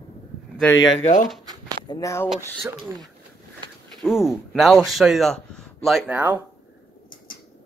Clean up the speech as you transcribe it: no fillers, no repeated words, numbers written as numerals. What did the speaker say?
There you guys go. And now we'll show. Ooh, now we'll show you the light now.